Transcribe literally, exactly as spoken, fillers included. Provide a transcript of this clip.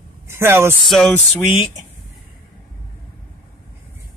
That was so sweet.